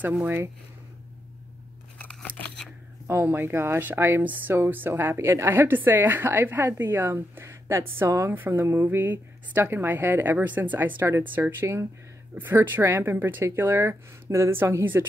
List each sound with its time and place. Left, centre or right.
0.0 s a woman's voice: right
2.0 s scissors: centre
3.1 s a woman's voice: right